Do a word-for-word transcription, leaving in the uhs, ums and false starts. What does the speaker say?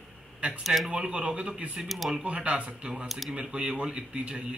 Extend wall करोगे तो किसी भी वॉल को हटा सकते हो वहां से कि मेरे को ये वॉल इतनी चाहिए।